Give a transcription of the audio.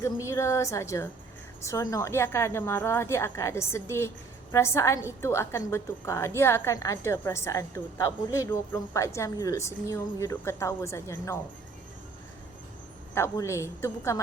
Gembira saja, seronok. Dia akan ada marah, dia akan ada sedih. Perasaan itu akan bertukar. Dia akan ada perasaan tu. Tak boleh 24 jam you duduk senyum, you duduk ketawa saja. No. Tak boleh. Itu bukan.